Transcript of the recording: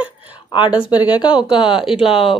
Orders పెరిగాక ఒక ఇట్లా.